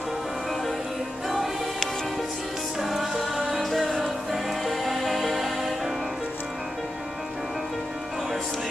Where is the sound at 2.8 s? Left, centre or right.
Centre.